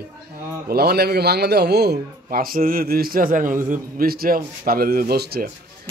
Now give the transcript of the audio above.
বললাম মানে আমাকে মাংনা দেওয়া মু 500 30 টাকা আছে, এখন 20 টাকা, তাহলে দিয়েছে 10 টাকা।